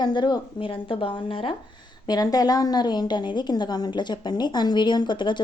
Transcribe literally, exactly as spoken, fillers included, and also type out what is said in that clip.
అందరూ మీరంతా బాగున్నారా? మీరంతా ఎలా ఉన్నారు ఏంటి అనేది కింద కామెంట్లో చెప్పండి. అండ్ వీడియోని కొత్తగా.